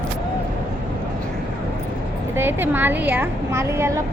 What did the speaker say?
ఇదైతే మాలియాలో.